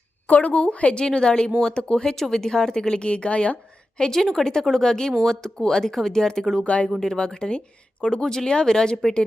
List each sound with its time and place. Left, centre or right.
0.3 s a woman's voice: left; by 6.4 s centre
6.6 s a woman's voice: left